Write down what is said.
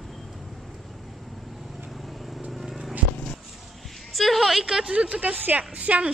最后一个就是这个相。